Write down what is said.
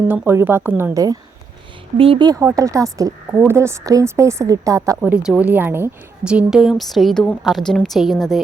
നിന്നും ഒഴിവാക്കുന്നുണ്ട്. ബിബി ഹോട്ടൽ ടാസ്കിൽ കൂടുതൽ സ്ക്രീൻ സ്പേസ് കിട്ടാത്ത ഒരു ജോലിയാണ് ജിന്റോയും ശ്രീതുവും അർജുനും ചെയ്യുന്നത്.